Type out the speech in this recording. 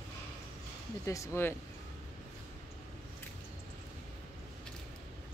With this wood.